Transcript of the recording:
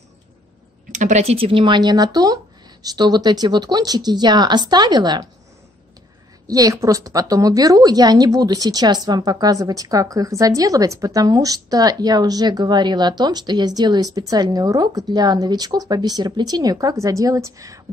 Обратите внимание на то, что вот эти вот кончики я оставила. Я их просто потом уберу. Я не буду сейчас вам показывать, как их заделывать, потому что я уже говорила о том, что я сделаю специальный урок для новичков по бисероплетению, как заделать.